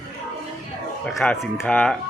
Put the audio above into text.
ราคาสินค้า